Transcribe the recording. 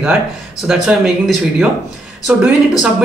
Regard. So that's why I'm making this video. So do you need to submit